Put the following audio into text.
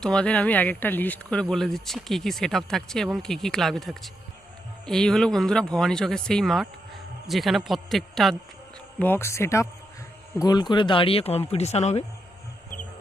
তোমাদের আমি এক একটা লিস্ট করে বলে দিচ্ছি কী কী সেট থাকছে এবং কী কী ক্লাবে থাকছে। এই হলো বন্ধুরা ভবানীচকের সেই মাঠ, যেখানে প্রত্যেকটা box set up গোল করে দাঁড়িয়ে কম্পিটিশান হবে।